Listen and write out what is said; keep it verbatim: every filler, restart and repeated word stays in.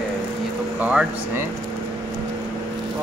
ये तो कार्ड्स हैं।